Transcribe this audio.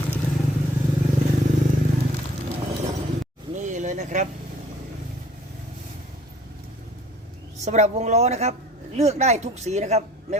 นี่เลยนะครับ สำหรับวงล้อนะครับ เลือกได้ทุกสีนะครับไม่